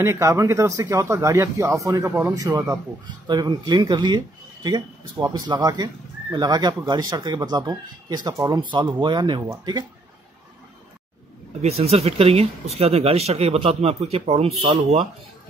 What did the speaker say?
यानी कार्बन की तरफ से क्या होता है, गाड़ी आपकी ऑफ होने का प्रॉब्लम शुरू होता है आपको। तो अभी अपन क्लीन कर लिए, ठीक है। इसको वापस लगा के, मैं लगा के आपको गाड़ी स्टार्ट करके बतलाता हूँ कि इसका प्रॉब्लम सॉल्व हुआ या नहीं हुआ, ठीक है। अब ये सेंसर फिट करेंगे, उसके बाद मैं गाड़ी स्टार्ट करके बताता हूँ आपको कि प्रॉब्लम सॉल्व हुआ।